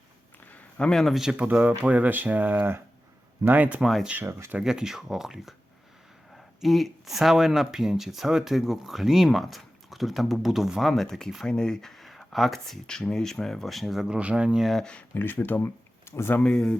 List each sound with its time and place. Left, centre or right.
0.5 s a sound: centre
1.1 s speech: centre
1.4 s speech: right
4.3 s speech: right
4.5 s speech: centre
14.1 s speech: centre
14.6 s speech: centre
15.1 s speech: left
16.0 s speech: left
16.4 s speech: centre